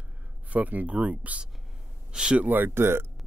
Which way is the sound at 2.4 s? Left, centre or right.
Right.